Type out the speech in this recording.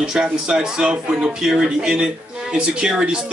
You're trapped inside self with no purity in it. Insecurities.